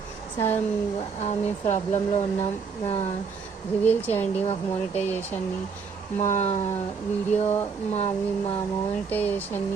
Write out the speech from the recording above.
Sir, మేము ప్రాబ్లంలో ఉన్నాం, రివీల్ చేయండి మాకు మోనిటైజేషన్ని, మా వీడియో మా మోనిటైజేషన్ని.